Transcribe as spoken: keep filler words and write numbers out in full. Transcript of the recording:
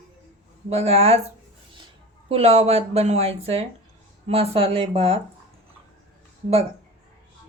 बघा, आज पुलाव भात बनवायचा आहे, मसाले भात. बघा.